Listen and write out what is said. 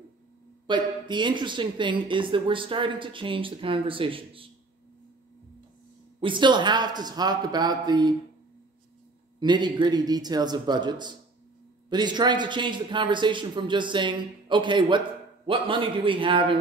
But the interesting thing is that we're starting to change the conversations. We still have to talk about the nitty-gritty details of budgets, but he's trying to change the conversation from just saying, okay, what money do we have and